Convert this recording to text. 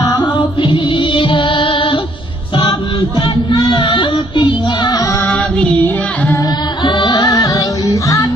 ពីសពចិនពីវាអើយ។